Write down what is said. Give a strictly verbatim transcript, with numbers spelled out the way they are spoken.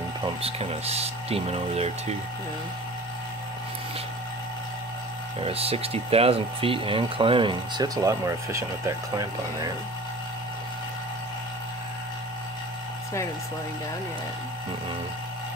Pump's kind of steaming over there too. Yeah. They're at sixty thousand feet and climbing. See, that's a lot more efficient with that clamp on there. It's not even slowing down yet. Mm-mm.